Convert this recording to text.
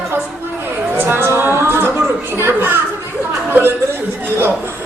เขาช่วยไง ใช่ใช่สุภาพบุรุษ นี่หน้าตาใช่ไหม ประเด็นไม่ได้อยู่ที่นี้หรอก